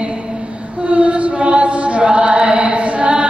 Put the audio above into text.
Whose broad stripes.